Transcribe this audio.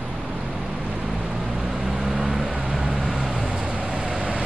(no speech)